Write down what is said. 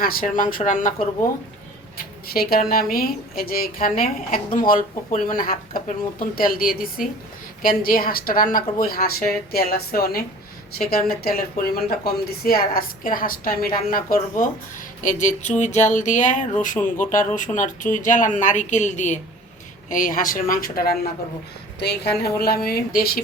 হাঁসের মাংস রান্না করব, সেই কারণে আমি এই যে এখানে একদম অল্প পরিমাণে হাফ কাপের মতন তেল দিয়ে দিছি। কেন যে হাঁসটা রান্না করবো ওই হাঁসের তেল আছে অনেক, সে কারণে তেলের পরিমাণটা কম দিছি। আর আজকের হাঁসটা আমি রান্না করব এই যে চুই জাল দিয়ে, রসুন, গোটা রসুন আর চুই জাল আর নারিকেল দিয়ে এই হাঁসের মাংসটা রান্না করব। তো এখানে হলো আমি দেশি।